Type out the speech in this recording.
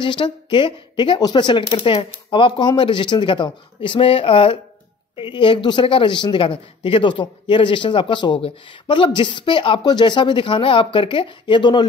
Resistance के, ठीक है, उस पर सेलेक्ट करते हैं। अब आपको हम रेजिस्टेंस दिखाता हूँ, इसमें एक दूसरे का रेजिस्टेंस दिखाते हैं। देखिए दोस्तों ये रेजिस्टेंस आपका शो हो गया, मतलब जिस पे आपको जैसा भी दिखाना है आप करके ये दोनों।